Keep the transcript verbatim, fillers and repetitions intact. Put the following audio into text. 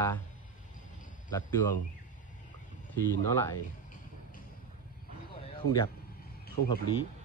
Là tường thì nó lại không đẹp, không hợp lý.